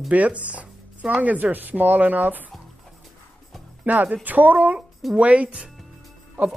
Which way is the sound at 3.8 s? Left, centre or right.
Right.